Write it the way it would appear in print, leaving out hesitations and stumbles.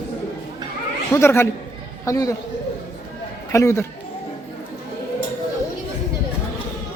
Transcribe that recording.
उतर खाली, खाली उतर, खाली उतर.